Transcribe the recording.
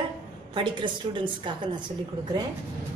படிக்கிற ஸ்டூடெண்ட்ஸ்க்காக நான் சொல்லி கொடுக்குறேன்.